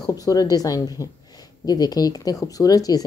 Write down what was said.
खूबसूरत डिज़ाइन भी हैं। ये देखें, ये कितनी खूबसूरत चीज़ें।